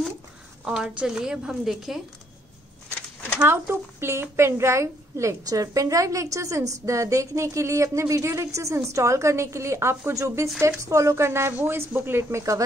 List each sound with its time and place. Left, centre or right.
0.7 s a woman's voice: centre
3.3 s a woman's voice: right